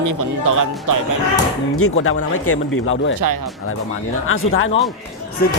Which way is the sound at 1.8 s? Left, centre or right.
Left.